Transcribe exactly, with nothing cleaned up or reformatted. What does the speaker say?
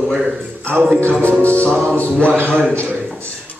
Word. I will be coming from Psalms one hundred.